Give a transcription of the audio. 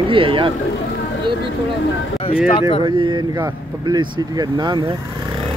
ये है यार। ये भी थोड़ा ये देखो जी, ये इनका पब्लिसिटी का नाम है।